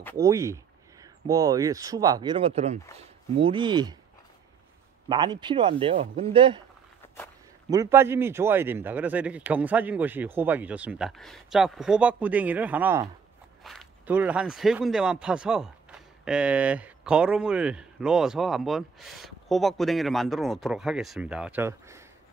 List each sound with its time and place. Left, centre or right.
0.2 s speech: centre
5.0 s speech: centre
7.7 s speech: centre